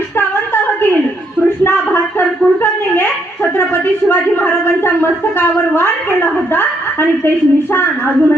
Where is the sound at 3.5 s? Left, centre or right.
Left.